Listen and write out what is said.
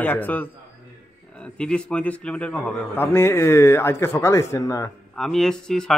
130-35 kilometre হবে হয়তো। আপনি আজকে সকালে এসেছেন না? আমি এসেছি।